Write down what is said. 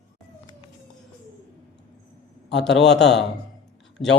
ఆ తర్వాత.